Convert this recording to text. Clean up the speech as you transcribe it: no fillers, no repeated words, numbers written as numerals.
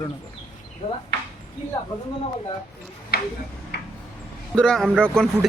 বন্ধুরা, আমরা এখন ফুটে।